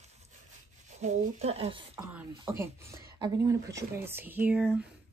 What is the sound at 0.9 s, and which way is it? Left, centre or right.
Speech, right.